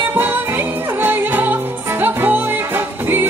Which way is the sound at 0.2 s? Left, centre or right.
Right.